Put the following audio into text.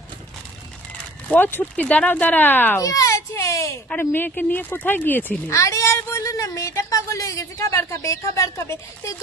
ও ছুটকি, দাঁড়াও দাঁড়াও। কি হয়েছে? আরে মেয়েকে নিয়ে কোথায় গিয়েছিলে? আরে আর বলো না, মেয়েটা পাগল হয়ে গেছে, খাবার খাবে খাবার খাবে।